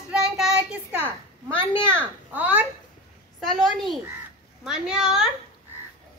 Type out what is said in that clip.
Rank आया किसका? मान्या और सलोनी। मान्या और।